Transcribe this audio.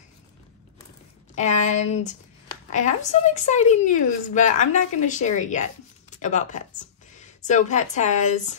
And I have some exciting news, but I'm not going to share it yet about Petz. So Petz has